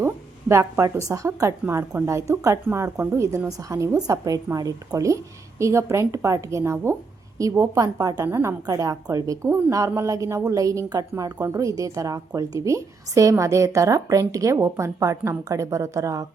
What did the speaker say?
Back part ಸಹ cut ಮಾಡ್ಕೊಂಡಾಯಿತು. Cut ಮಾಡಿಕೊಂಡು ಇದನ್ನು ಸಹ ನೀವು ಸಪ್ರೇಟ್ ಮಾಡಿಟ್ಕೊಳ್ಳಿ. ಈಗ ಫ್ರಂಟ್ ಪಾರ್ಟ್ಗೆ ನಾವು ಈ ಓಪನ್ ಪಾರ್ಟನ್ನು ನಮ್ಮ ಕಡೆ ಹಾಕ್ಕೊಳ್ಬೇಕು. ನಾರ್ಮಲಾಗಿ ನಾವು ಲೈನಿಂಗ್ ಕಟ್ ಮಾಡಿಕೊಂಡ್ರು ಇದೇ ಥರ ಹಾಕ್ಕೊಳ್ತೀವಿ. ಸೇಮ್ ಅದೇ ಥರ ಫ್ರಂಟ್ಗೆ ಓಪನ್ ಪಾರ್ಟ್ ನಮ್ಮ ಕಡೆ ಬರೋ ಥರ.